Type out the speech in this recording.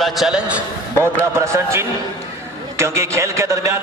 Challenge, बहुत बड़ा प्रश्न चिन्ह, क्योंकि खेल के दरमियान।